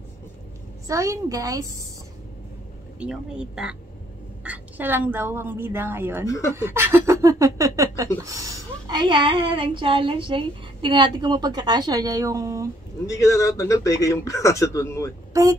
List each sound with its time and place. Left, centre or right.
0.8 s speech: centre
3.0 s a woman's voice: centre
13.0 s a man's voice: centre